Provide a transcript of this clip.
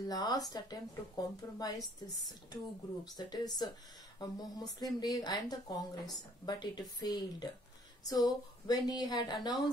Last attempt to compromise these two groups, that is Muslim League and the Congress, but it failed. So when he had announced